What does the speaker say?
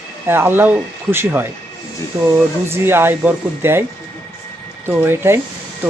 আল্লাহ খুশি হয়, তো রুজি আয় বরকত দেয়। তো এটাই। তো।